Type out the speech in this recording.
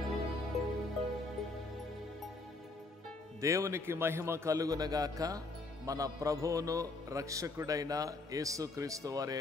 దేవునికి మహిమ కలుగునగాక. మన ప్రభువును రక్షకుడైన యేసుక్రీస్తు వారి.